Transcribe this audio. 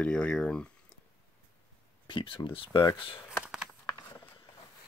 Video here and peep some of the specs.